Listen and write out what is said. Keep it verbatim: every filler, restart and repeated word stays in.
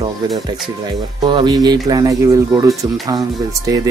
Talk with taxi driver. तो अभी यही प्लान है कि we'll go to Chumthang, we'll stay.